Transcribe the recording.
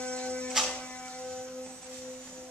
(no speech)